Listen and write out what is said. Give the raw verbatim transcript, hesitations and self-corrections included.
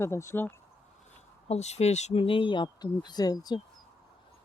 Arkadaşlar, alışverişimi neyi yaptım güzelce.